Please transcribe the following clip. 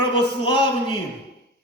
Православні.